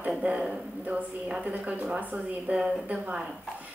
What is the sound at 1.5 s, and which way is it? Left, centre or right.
Speech, right.